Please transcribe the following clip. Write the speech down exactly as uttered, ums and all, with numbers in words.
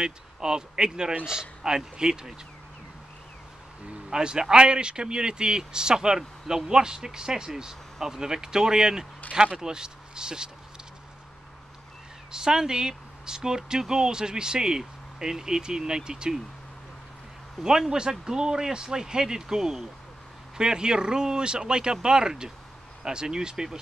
Of ignorance and hatred, as the Irish community suffered the worst excesses of the Victorian capitalist system. Sandy scored two goals, as we say, in eighteen ninety-two. One was a gloriously headed goal, where he rose like a bird, as the newspapers